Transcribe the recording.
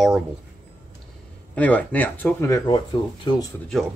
Horrible. Anyway, now, talking about right tools for the job.